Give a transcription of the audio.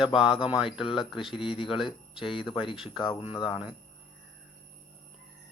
ഭാഗമായിട്ടുള്ള കൃഷി രീതികൾ ചെയ്ത് പരീക്ഷിക്കാവുന്നതാണ്.